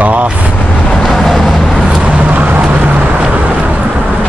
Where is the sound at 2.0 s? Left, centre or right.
Right.